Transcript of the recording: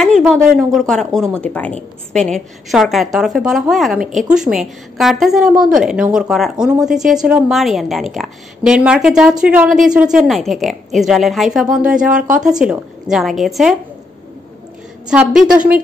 Spanish বন্দরে নোঙর করার অনুমতি পায়নি। স্পেনের সরকারের তরফে বলা হয়, আগামী 21 মে কার্তাজেনা বন্দরে নোঙর করার অনুমতি চেয়েছিল মারিয়ান ড্যানিকা। ডেনমার্কের যাত্রী রওনা দিয়েছিল চেন্নাই থেকে। ইসরায়েলের হাইফা বন্দরে যাওয়ার কথা ছিল। জানা গিয়েছে 26.